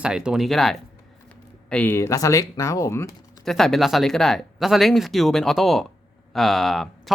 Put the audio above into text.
ใส่ตัวนี้ก็ได้ ไอ้ลาซาเล็กนะครับผม จะใส่เป็นลาซาเล็กก็ได้ลาซาเล็กมี skill เป็น auto ช่